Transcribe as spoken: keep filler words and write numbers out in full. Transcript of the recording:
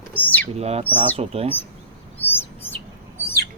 पिल्लाला त्रास होतोय.